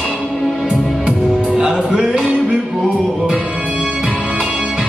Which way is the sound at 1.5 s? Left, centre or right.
Centre.